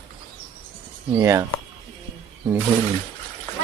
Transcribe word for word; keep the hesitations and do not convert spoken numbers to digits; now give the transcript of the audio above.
Yeah. Ni.